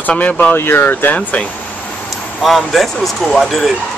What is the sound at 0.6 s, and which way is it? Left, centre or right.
Speech, left.